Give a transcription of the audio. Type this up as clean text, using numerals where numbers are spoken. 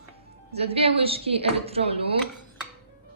Ze dwie łyżki erytrolu.